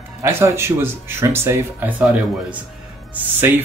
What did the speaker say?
I thought she was shrimp safe. I thought it was safe.